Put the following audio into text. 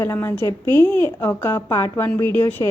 అని చెప్పి ఒక part 1 video share.